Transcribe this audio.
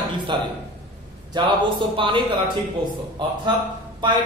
Glycerine? যারা বলছো পানি তারা ঠিক বলছো, অর্থাৎ পানিটা।